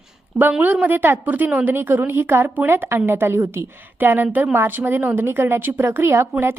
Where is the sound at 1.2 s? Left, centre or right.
Right.